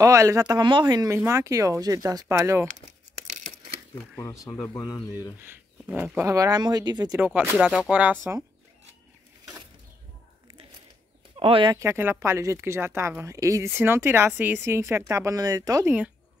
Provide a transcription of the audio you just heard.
Ó, ela já tava morrendo mesmo aqui, ó. O jeito das palhas, ó. Aqui é o coração da bananeira. É, agora vai morrer de vez. Tirou até o coração. Olha aqui aquela palha, o jeito que já tava. E se não tirasse isso, ia infectar a bananeira todinha.